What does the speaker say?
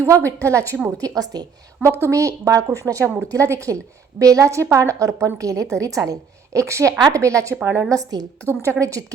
किंवा विठ्ठलाची मूर्ती असते. मग तुम्ही बाळकृष्णाच्या मूर्तीला देखील बेलाचे पान अर्पण केले तरी चालेल. 108 बेलाचे पानं नसतील तर तुमच्याकडे जितके